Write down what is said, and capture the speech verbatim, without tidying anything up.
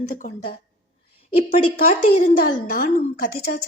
கொண்டார். இப்படி காட்டியிருந்தால் நானும் கதிஜா.